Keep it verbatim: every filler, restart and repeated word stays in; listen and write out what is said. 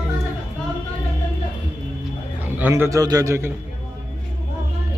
अंदर जाओ, जा जा करो।